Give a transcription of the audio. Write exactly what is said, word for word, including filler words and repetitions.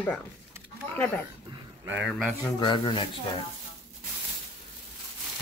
Brown. My bad. All right, Madison, grab your next bite.